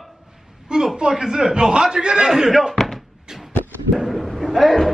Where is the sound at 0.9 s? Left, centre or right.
Centre.